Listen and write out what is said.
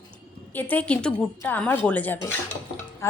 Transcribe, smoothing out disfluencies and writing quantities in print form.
এতে কিন্তু গুড়টা আমার গলে যাবে। আর